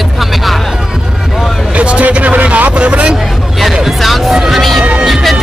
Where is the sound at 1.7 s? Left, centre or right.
Right.